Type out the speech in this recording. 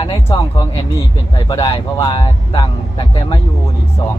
ในช่องของแอนนี่เป็นไปบ่ได้เพราะว่าตั้งแต่มาอยู่นี่2